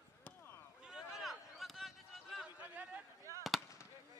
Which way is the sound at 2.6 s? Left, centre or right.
Centre.